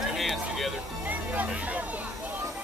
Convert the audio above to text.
Your hands together. There you go.